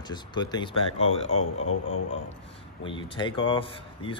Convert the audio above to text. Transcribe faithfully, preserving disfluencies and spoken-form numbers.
Just put things back. Oh, oh, oh, oh, oh. When you take off these